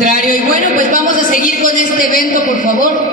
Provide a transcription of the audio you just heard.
Y bueno, pues vamos a seguir con este evento, por favor.